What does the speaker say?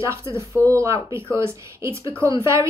After the fallout, because it's become very